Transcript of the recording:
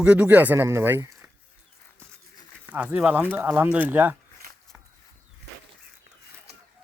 সুখে দুঃখে আছেন আপনি ভাই? আছি আলহামদুলিল্লাহ।